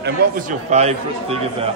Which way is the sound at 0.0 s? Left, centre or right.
Right.